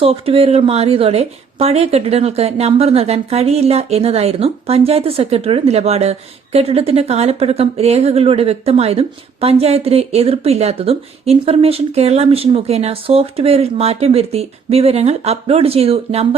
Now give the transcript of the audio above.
സോഫ്റ്റ്വെയറുകൾ മാറിയതോടെ പഴയ കെട്ടിടങ്ങൾക്ക് നമ്പർ നൽകാൻ കഴിയില്ല എന്നതായിരുന്നു പഞ്ചായത്ത് സെക്രട്ടറിയുടെ നിലപാട്. കെട്ടിടത്തിന്റെ കാലപ്പഴക്കം രേഖകളിലൂടെ വ്യക്തമായതും പഞ്ചായത്തിന് എതിർപ്പില്ലാത്തതും ഇൻഫർമേഷൻ കേരള മിഷൻ മുഖേന സോഫ്റ്റ്വെയറിൽ മാറ്റം വരുത്തി വിവരങ്ങൾ അപ്ലോഡ് ചെയ്തു നമ്പർ.